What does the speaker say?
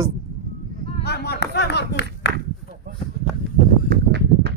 Hai, Marcus, hai, Marcus!